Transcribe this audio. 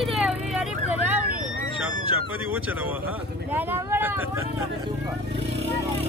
چاپه دې وچلوه. ها.